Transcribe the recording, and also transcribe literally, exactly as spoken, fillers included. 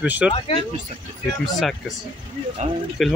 Yetmish to'rt yetmish sakkiz. Yetmish sakkiz.